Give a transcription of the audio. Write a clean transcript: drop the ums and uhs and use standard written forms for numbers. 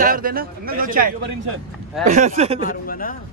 और देना। अंकल दो चाय। मारूंगा ना।